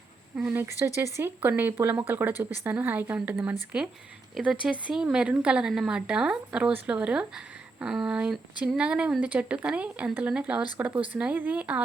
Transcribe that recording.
Next వచ్చేసి కొన్ని పూల మొక్కలు కూడా చూపిస్తాను, హాయిగా ఉంటుంది మనసుకి. ఇది వచ్చేసి మెరూన్ కలర్ అన్నమాట, రోజ్ ఫ్లవర్. చిన్నగానే ఉంది చెట్టు, కానీ అంతలోనే ఫ్లవర్స్ కూడా పూస్తున్నాయి. ఇది.